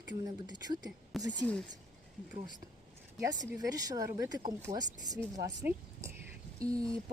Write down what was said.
Мене буде чути. Зацініть. Просто. Я собі вирішила робити компост свій власний. І